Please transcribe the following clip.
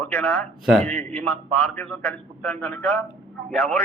ఓకేనా? సార్. ఈ మన భారతదేశం కలిసి పుట్టాం కనుక ఎవరు.